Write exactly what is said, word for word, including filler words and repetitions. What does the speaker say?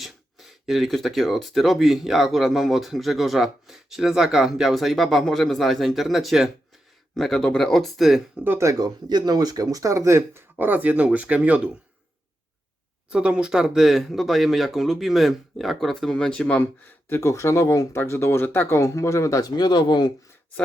Jeżeli ktoś takie octy robi, ja akurat mam od Grzegorza Ślęzaka, biały Saibaba, możemy znaleźć na internecie. Mega dobre octy. Do tego jedną łyżkę musztardy oraz jedną łyżkę miodu. Co do musztardy, dodajemy jaką lubimy. Ja akurat w tym momencie mam tylko chrzanową, także dołożę taką. Możemy dać miodową,